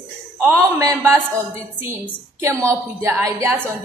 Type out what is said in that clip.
All members of the teams came up with their ideas on.